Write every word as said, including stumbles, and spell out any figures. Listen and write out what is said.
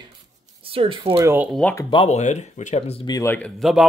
Surge Foil Luck Bobblehead, which happens to be like the bobblehead.